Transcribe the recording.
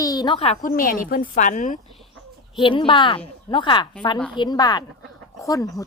เนาะค่ะ คุณแม่นี่เพิ่นฝันเห็นบ้านเนาะค่ะ ฝันเห็นบ้าน คนหู